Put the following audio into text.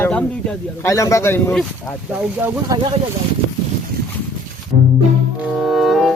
বাদাম দুইটা দিয়া। খাইলাম, আমরা যাইমু। যাও, যাও, খাইয়া খাইয়া যাও।